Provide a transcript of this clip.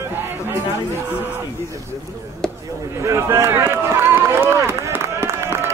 Not even 60.